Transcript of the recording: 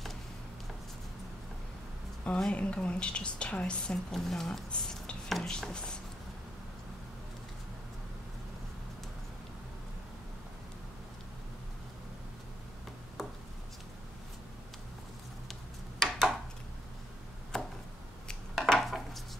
I am going to just tie simple knots to finish this.